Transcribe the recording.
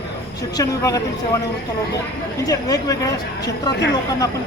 शिक्षण विभागातील सेवानिवृत्त लोक आहेत, म्हणजे वेगवेगळ्या क्षेत्रातील लोकांना आपण.